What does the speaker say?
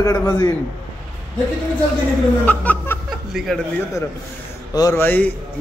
Machine. ये कितनी जल्दी निकले मेरे। लिकड़ लियो तेरे। और भाई।